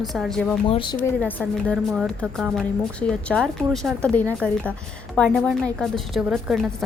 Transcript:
जेव्हा महर्षी वेदव्यासांनी धर्म, अर्थ, काम आणि मोक्ष या चार पुरुषार्थ देण्याकरिता पांडवांना एकादशीचे व्रत करण्याचा.